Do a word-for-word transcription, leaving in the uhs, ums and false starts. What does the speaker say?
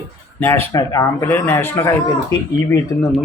National ആമ്പൽ national ഹൈവേയിലേക്ക് ഈ വീട്ടിൽ നിന്നും.